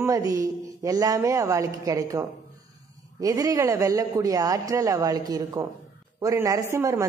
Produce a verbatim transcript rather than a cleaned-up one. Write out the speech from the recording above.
நிம்மதி எல்லாமே அவளுக்கு கிடைக்கும். எதிரிகளை வெல்லக்கூடிய ஆற்றல் அவளுக்கு இருக்கும். ஒரு நரசிம்மர்.